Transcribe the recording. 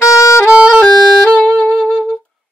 (no speech)